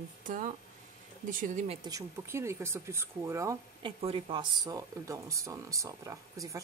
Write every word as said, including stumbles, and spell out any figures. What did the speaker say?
Decido di metterci un pochino di questo più scuro e poi ripasso il Dawnstone sopra, così faccio.